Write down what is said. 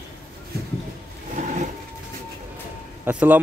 Ассаламу.